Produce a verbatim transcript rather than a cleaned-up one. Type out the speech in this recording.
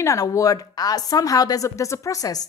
An award, uh, somehow there's a, there's a process.